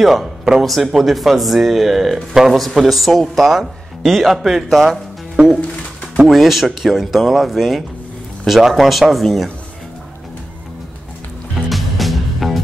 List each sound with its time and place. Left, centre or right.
0.0 s speech: centre
5.3 s music: centre
6.2 s speech: centre
11.7 s music: centre